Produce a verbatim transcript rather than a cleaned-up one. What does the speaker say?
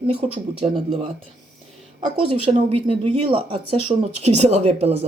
Не хочу бутля надливати. А козів ще на обід не доїла, а це що ночки взяла, випила за.